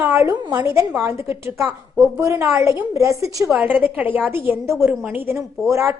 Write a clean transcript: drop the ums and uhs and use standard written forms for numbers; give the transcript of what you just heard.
நாளும் மனிதன் வாழ்ந்துகிட்டு இருக்கான். ஒவ்வொரு நாளையும் ரசிச்சு வாழ்றது கிடையாது எந்த ஒரு மனிதனும். போராட்டம்.